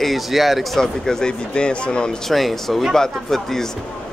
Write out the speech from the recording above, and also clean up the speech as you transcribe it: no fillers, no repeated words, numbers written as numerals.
Asiatics up because they be dancing on the train. So we about to put these